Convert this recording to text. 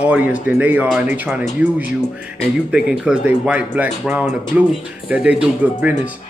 Audience than they are, and they trying to use you, and you thinking because they white, black, brown, or blue that they do good business.